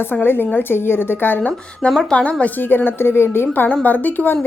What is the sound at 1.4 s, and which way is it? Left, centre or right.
Speech, left.